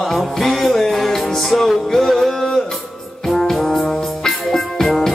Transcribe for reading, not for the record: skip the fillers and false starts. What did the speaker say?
I'm feeling so good.